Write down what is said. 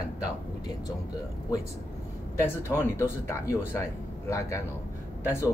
到5点钟的位置。但是同样你都是打右塞拉杆哦，但是我。